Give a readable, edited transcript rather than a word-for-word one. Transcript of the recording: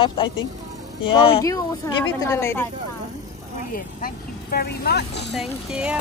Left, I think. Yeah. Well, we do also have Give it to the lady. Brilliant. Thank you very much. Thank you.